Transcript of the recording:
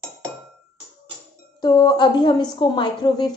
तो अभी हम इसको माइक्रोवेव